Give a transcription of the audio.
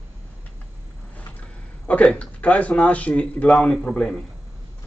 Ok, kaj so naši glavni problemi?